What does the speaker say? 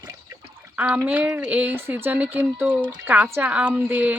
আমের এই সিজনে কিন্তু কাঁচা আম দিয়ে।